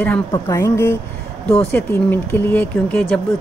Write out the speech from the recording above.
हम पकाएंगे 2 से 3 मिनट के लिए, क्योंकि जब।